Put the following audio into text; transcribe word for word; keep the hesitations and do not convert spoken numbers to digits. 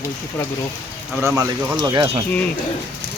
বলছি পুরা গ্রুপ। আমরা মালিক লগে আছেন। হুম।